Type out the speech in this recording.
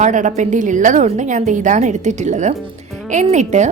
അടപ്പ് എന്റെ ഉള്ളത് കൊണ്ട് ഞാൻ ഇതാണ് എടുത്തിട്ടുള്ളത്. എന്നിട്ട്